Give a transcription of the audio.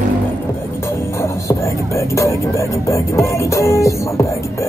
Baggy, baggy jeans, baggy, baggy, baggy, baggy, baggy, baggy jeans. My baggy, baggy.